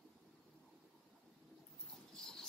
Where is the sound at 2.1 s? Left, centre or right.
Centre.